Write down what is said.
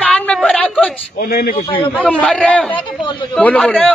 कान में भरा कुछ? नहीं, कुछ नहीं। तुम भर रहे हो? बोलो।